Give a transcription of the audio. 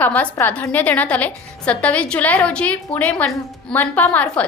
कामास प्राधान्य देण्यात आले. 27 जुलै रोजी पुणे मनपामार्फत.